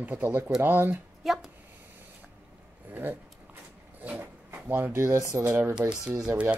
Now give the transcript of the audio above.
Put the liquid on. Yep. All right. Want to do this so that everybody sees that we